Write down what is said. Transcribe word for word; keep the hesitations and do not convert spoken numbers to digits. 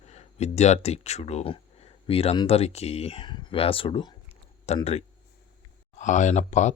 విద్యార్థిక్షుడు. వీరందరికీ వ్యాసుడు తండ్రి. ఆయన పాత్ర.